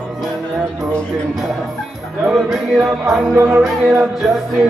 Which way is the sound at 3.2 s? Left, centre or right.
Right.